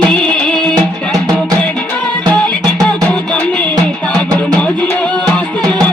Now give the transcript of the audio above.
Drug peg జోలికి పోకు తమ్మి, తాగుడు మోజులో ఆస్తులు.